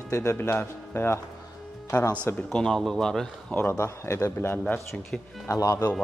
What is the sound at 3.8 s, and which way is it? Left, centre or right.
Speech, left.